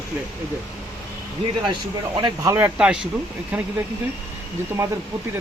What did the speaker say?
এই যে glitter eyeshadow, অনেক ভালো একটা আইশ্যাডো। এখানে কিন্তু যে তোমাদের প্রতিটা।